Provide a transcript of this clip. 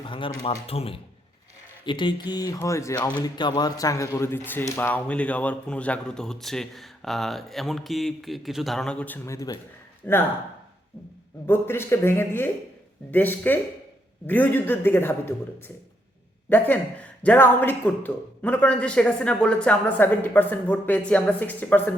ভাঙার মাধ্যমে এটাই কি হয় যে আওয়ামী লীগকে আবার চাঙ্গা করে দিচ্ছে বা আওয়ামী লীগ আবার পুনর্জাগ্রত হচ্ছে, এমন কি কিছু ধারণা করছেন মেহেদী ভাই? না, 32কে ভেঙে দিয়ে দেশকে গৃহযুদ্ধের দিকে ধাবিত করেছে। দেখেন, যারা আওয়ামী লীগ করতো, মনে করেন যে শেখ হাসিনা বলেছে আমরা 70% ভোট পেয়েছি, আমরা 60%